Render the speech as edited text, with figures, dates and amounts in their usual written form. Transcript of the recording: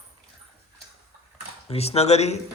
વિસનગરી.